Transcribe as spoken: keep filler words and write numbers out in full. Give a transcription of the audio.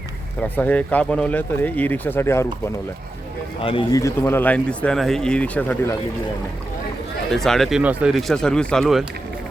तर असं हे का बनवलं आहे? तर हे ई रिक्षासाठी हा रूट बनवला आहे. आणि ही जी तुम्हाला लाईन दिसते आहे ना, ही ई रिक्षासाठी लागलेली लाईन आहे. आता साडेतीन वाजता रिक्षा सर्व्हिस चालू होईल.